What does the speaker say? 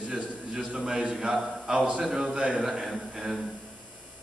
It's just amazing. I was sitting there the other day and